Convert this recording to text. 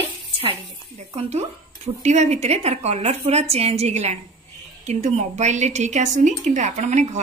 ଛାଡ଼ିବେ। ଦେଖନ୍ତୁ, ଫୁଟିବା ଭିତରେ ତାର କଲର୍ ପୁରା ଚେଞ୍ଜ ହେଇଗଲାଣି, କିନ୍ତୁ ମୋବାଇଲରେ ଠିକ୍ ଆସୁନି, କିନ୍ତୁ ଆପଣମାନେ।